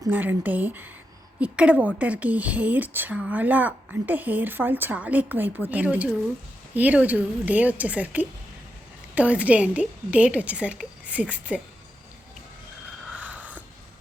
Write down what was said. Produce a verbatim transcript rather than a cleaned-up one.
అంటే ఇక్కడ వాటర్కి హెయిర్ చాలా, అంటే హెయిర్ ఫాల్ చాలా ఎక్కువైపోతుంది. ఈరోజు ఈరోజు డే వచ్చేసరికి థర్స్డే అండి. డేట్ వచ్చేసరికి సిక్స్త్.